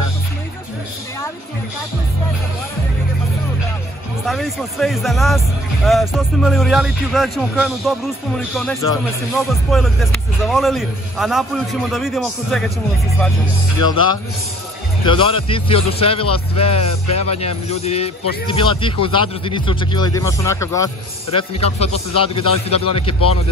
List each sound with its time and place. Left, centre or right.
4.3 s speech: centre
9.3 s speech: centre
15.0 s a man's voice: centre